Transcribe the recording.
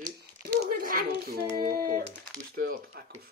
Pour le dragon feu. Pour le booster Dracaufeu.